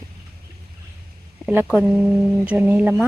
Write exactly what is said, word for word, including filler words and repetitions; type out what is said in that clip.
எல்லாம் கொஞ்சம் நீளமாக.